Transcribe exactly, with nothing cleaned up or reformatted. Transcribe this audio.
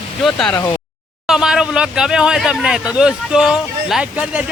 જોતા રહો. અમારો બ્લોગ ગમે હોય તમને તો દોસ્તો, લાઈક કરી દેજો.